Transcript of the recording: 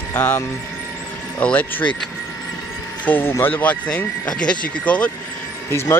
Electric four-wheel motorbike thing, I guess you could call it. His